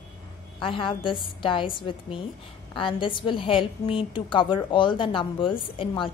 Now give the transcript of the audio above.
I have this dice with me and this will help me to cover all the numbers in multiple.